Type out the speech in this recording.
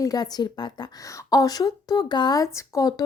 গাছের পাতা। অশ্বত্থ গাছ কত।